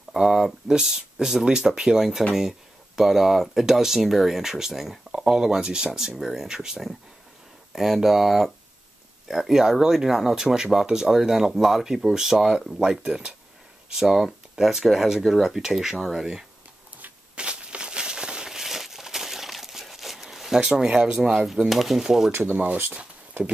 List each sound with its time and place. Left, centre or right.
0.1 s speech: centre
15.2 s speech: centre
15.5 s speech: centre
17.4 s a sound: right
21.6 s speech: centre
22.4 s speech: right